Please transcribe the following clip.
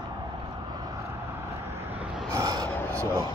So.